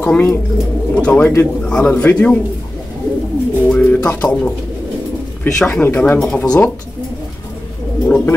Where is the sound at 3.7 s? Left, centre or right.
Centre.